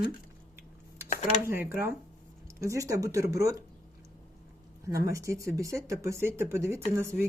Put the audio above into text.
Справжня ікра. З'їжте бутерброд, намастіть собі, сядьте, посидьте, подивіться на свої.